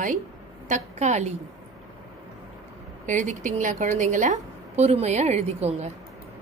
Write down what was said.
தக்காளி. எழுதிக்கிட்டீங்களா குழந்தைங்களா? பொறுமையா எழுதிக்கோங்க.